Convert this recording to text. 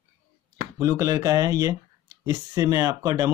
Blue colour का है ये। इससे मैं आपका डेमो।